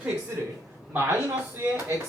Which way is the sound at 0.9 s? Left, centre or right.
Right.